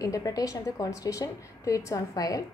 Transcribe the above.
Interpretation of the Constitution to its own file.